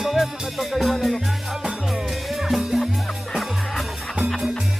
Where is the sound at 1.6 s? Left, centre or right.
Centre.